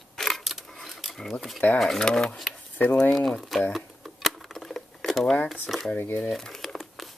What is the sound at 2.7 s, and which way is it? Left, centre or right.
Speech, left.